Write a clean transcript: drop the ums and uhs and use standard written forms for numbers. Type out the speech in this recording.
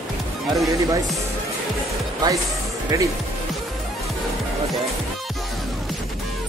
Are you ready, boys? Boys ready? Okay.